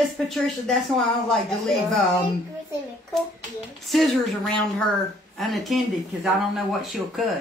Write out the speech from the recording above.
Miss Patricia, that's why I don't like to leave scissors around her unattended, because I don't know what she'll cut.